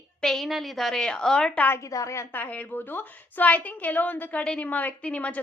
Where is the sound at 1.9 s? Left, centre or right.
Left.